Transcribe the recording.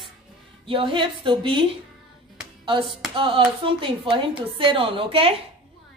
Your hips to be something for him to sit on, okay?